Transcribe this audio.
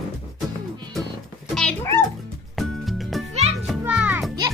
Edward? French fries. Yes.